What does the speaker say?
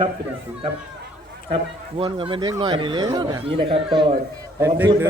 ครับเป็นอย่างสูงครับ ครับ ม่วนก็แม่นเด็กน้อยนี่แหล้วเนี่ย นี้นะครับก็ขอขอบคุณ